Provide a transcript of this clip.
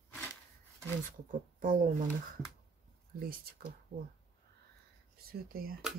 Вон сколько поломанных листиков. Во. Все это я.